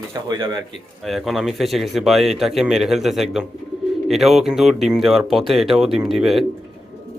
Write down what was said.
জিনিসটা হয়ে যাবে আর কি। এখন আমি ফেসে গেছি ভাই, এটাকে মেরে ফেলতেছে একদম। এটাও কিন্তু ডিম দেওয়ার পথে, এটাও ডিম দিবে।